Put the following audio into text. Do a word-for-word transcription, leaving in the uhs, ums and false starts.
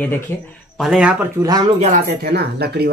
ये देखिए, पहले यहाँ पर चूल्हा हम लोग जलाते थे ना, लकड़ी।